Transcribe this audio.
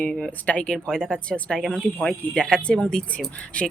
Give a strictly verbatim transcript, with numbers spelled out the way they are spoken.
স্ট্রাইকের ভয় দেখাচ্ছে, স্ট্রাইক এমনকি ভয় কি দেখাচ্ছে এবং দিচ্ছেও। সে।